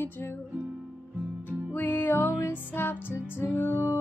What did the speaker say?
Do. We always have to do.